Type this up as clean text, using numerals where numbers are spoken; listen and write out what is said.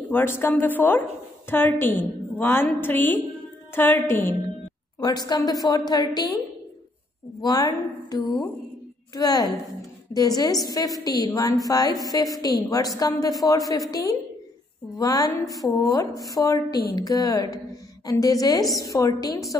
What's come before? 13. 1, 3, 13. What's come before 13? 1, 2, 12. This is 15. 1, 5, 15. What's come before 15? 1, 4, 14. Good. And this is 14. So